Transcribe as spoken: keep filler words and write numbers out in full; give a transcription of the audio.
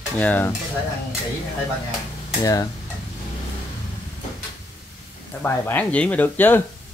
Dạ. Có thể ăn nghỉ hai ba ngày. Dạ. Phải bài bản vậy mới được chứ.